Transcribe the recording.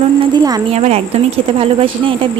না দিলে আমি আবার একদমই খেতে ভালোবাসি না। এটা।